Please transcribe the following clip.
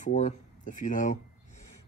For, if you know.